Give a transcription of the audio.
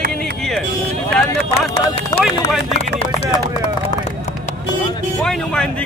नहीं की है। मुफ्ती साहब ने 5 साल कोई नुमाइंदगी नहीं की है, कोई नुमाइंदगी।